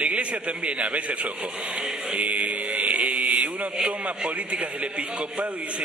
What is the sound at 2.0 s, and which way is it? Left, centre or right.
Mantra, right.